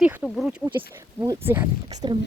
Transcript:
тих, хто беруть участь в цих екстрем.